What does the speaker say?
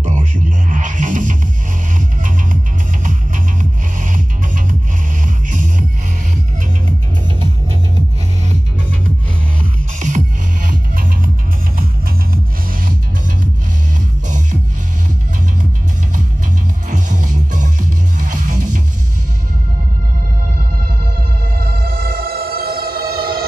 About humanity. It's all about humanity.